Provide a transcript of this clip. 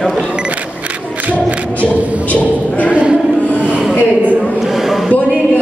Evet. Bonega.